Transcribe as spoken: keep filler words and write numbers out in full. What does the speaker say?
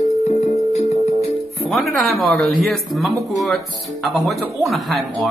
Freunde der Heimorgel, hier ist Mambo Kurt, aber heute ohne Heimorgel.